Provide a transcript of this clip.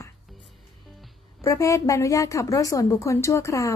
ประเภทใบอนุญาตขับรถส่วนบุคคลชั่วคราว